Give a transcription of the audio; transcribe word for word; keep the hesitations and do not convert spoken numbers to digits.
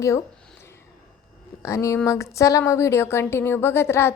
घेऊ. आणि मग चला मग व्हिडिओ कंटिन्यू बघत राहा.